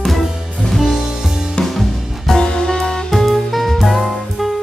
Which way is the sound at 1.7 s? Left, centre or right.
Centre.